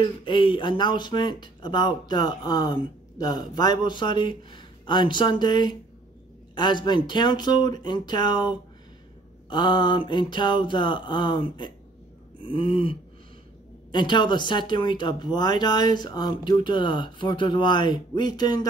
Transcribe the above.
A announcement about the Bible study on Sunday has been canceled until the second week of Brighteyes, due to the 4th of July weekend.